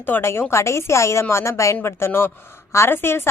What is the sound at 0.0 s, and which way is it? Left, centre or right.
Speech, left.